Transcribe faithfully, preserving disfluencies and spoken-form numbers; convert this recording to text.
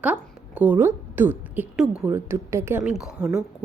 Cup গরুর দুধ। একটু গরুর দুধটাকে আমি ঘন।